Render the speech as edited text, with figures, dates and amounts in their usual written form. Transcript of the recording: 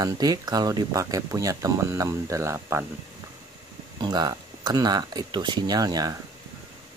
Nanti kalau dipakai punya temen 68 nggak kena itu sinyalnya.